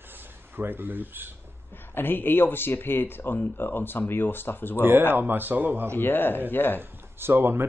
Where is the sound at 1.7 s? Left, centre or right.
Left.